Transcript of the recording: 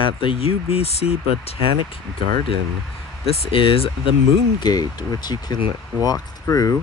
At the UBC Botanic Garden. This is the Moongate, which you can walk through.